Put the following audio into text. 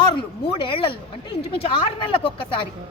3 ఏళ్లలో అంటే ఇంచుమించు 6 నెలలకు ఒక్కసారి.